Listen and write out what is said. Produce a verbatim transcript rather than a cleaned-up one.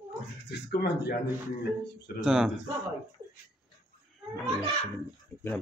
To jest komedianiec film jakiś przerażający. Tak.